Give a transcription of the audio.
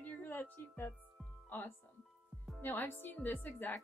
For that cheap, that's awesome. Now I've seen this exact